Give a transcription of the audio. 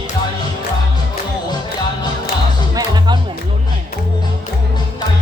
ไม่นะเขาเหมือนล้นหน่อย